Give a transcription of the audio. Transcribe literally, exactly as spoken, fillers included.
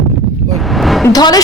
ধলে।